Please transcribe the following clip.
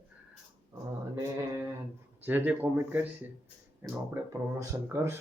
અને જે જે કોમેન્ટ કરશે એનું આપણે પ્રમોશન કરશું.